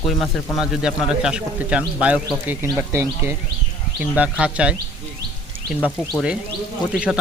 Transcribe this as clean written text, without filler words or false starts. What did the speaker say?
কই মাছের পোনা যদি আপনারা চাষ করতে চান বায়োফ্লকে কিংবা ট্যাঙ্কে কিংবা খাঁচায় কিংবা পুকুরে, প্রতি